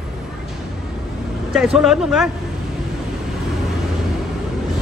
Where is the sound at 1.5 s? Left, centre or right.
Centre.